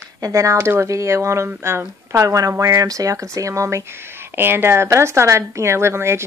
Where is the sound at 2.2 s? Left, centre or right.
Right.